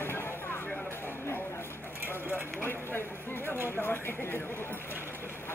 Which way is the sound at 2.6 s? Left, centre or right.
Left.